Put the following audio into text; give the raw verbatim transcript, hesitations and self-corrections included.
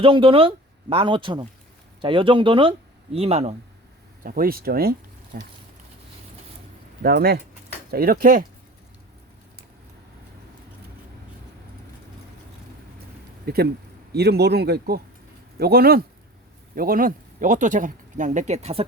정도는 만 오천 원. 자, 요 정도는 이만 원. 자, 보이시죠? 예? 자, 그 다음에, 자, 이렇게 이렇게 이름 모르는 거 있고, 요거는, 요거는, 요것도 제가 그냥 몇 개, 다섯.